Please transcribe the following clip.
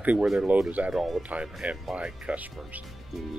Where their load is at all the time, and my customers